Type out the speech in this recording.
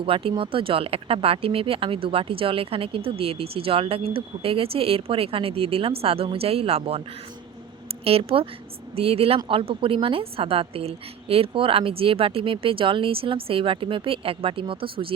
বাটি মতো জল, একটা বাটি মেপে আমি 2 বাটি জল এখানে কিন্তু দিয়ে দিচ্ছি। জলটা কিন্তু ফুটে গেছে। এরপর এখানে দিয়ে দিলাম স্বাদ অনুযায়ী লবণ। এরপর দিয়ে দিলাম অল্প পরিমাণে সাদা তেল। এরপর আমি যে বাটি মেপে জল নিয়েছিলাম সেই বাটি মেপে 1 বাটি মতো সুজি।